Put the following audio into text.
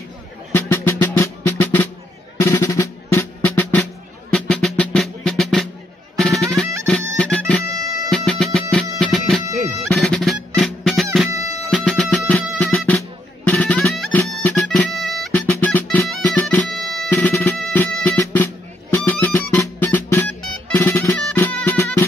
Sí, va.